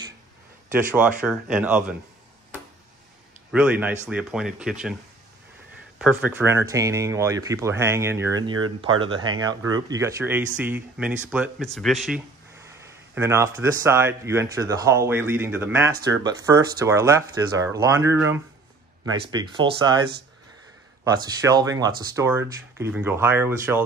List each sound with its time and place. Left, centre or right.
0.9 s speech: centre
3.5 s speech: centre
5.9 s speech: centre
21.0 s speech: centre